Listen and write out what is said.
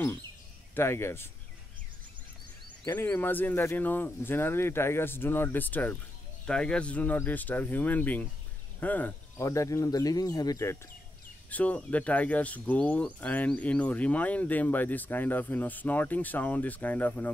Tigers. Can you imagine that, generally tigers do not disturb. Tigers do not disturb human being, or that, the living habitat. So the tigers go and, remind them by this kind of, snorting sound, this kind of,